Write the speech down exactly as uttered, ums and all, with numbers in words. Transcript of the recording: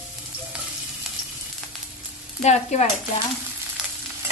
ഇത് ഇളക്കി വഴറ്റാം.